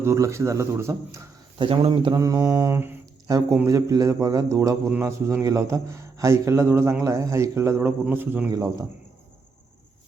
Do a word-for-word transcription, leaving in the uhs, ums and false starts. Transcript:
दुर्लक्ष झालं थोडंसं. त्याच्यामुळे मित्रांनो, ह्या कोंबडीच्या पिल्ल्याचा बघा डोळा पूर्ण सुजून गेला होता. हा इकडला डोळा चांगला आहे, हा इकडला डोळा पूर्ण सुजून गेला होता.